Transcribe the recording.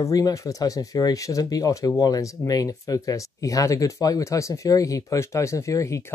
A rematch with Tyson Fury shouldn't be Otto Wallin's main focus. He had a good fight with Tyson Fury, he pushed Tyson Fury, he